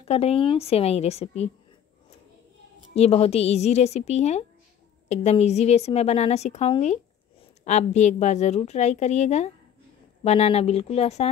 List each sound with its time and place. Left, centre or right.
0.0 s a woman's voice: left
2.9 s a woman's voice: left